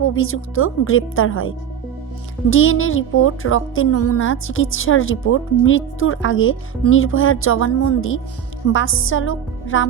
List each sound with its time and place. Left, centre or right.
0.1 s speech: left